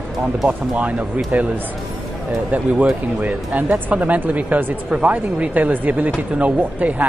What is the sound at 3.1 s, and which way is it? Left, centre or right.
Speech, right.